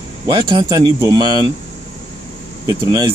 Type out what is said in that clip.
Why can't an Igbo man patronize?